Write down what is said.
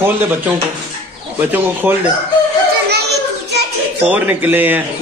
खोल दे बच्चों को, बच्चों को खोल दे। और निकले हैं।